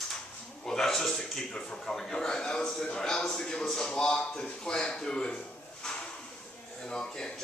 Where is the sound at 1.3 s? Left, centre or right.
Centre.